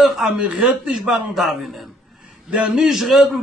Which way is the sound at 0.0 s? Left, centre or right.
Centre.